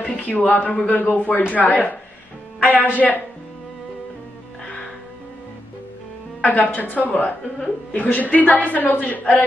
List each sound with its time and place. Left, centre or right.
0.0 s a woman's voice: left
6.4 s a woman's voice: left